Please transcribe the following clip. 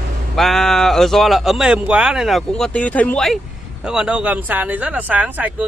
Và ở do là ấm êm quá nên là cũng có tí thấy muỗi. Thế còn đâu gầm sàn thì rất là sáng sạch luôn.